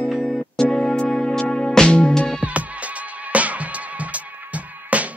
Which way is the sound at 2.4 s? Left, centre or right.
Right.